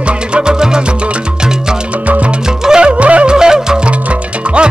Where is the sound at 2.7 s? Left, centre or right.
Right.